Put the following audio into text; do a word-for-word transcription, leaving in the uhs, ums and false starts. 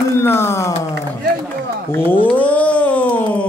¡Oh!